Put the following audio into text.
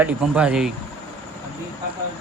ગાડી ભંભા જેવી.